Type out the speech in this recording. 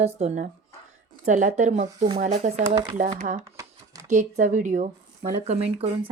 असतो ना. चला तर मग, तुम्हाला कसा वाटला हा केकचा व्हिडिओ मला कमेंट करून.